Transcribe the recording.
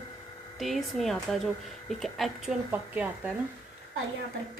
Test नहीं आता जो एक एक्चुअल पक के आता है ना। और यहाँ पर।